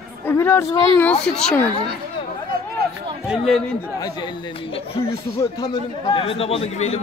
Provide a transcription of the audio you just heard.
Emir Erdoğan nasıl yetişemedi? Ellerini indir hacı, ellerini indir. Şu Yusuf'u tam önüm. Deve tabanı gibi elim.